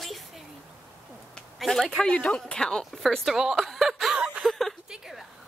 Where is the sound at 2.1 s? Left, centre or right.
Left.